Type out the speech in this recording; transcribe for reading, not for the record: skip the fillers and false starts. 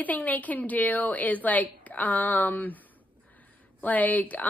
Thing they can do is like